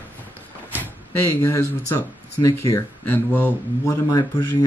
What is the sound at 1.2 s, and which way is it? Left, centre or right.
Speech, centre.